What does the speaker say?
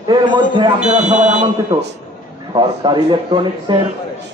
এর মধ্যে আপনারা সবাই আমন্ত্রিত। সরকার ইলেকট্রনিক্সের।